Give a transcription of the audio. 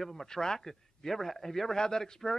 them a tract. Have you ever had that experience?